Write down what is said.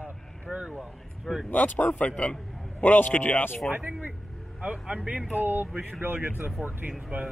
Very well. Very That's perfect then. What else could you ask for? I think I'm being told we should be able to get to the 14s by